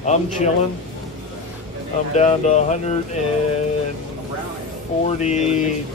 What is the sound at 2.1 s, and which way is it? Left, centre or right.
Speech, left.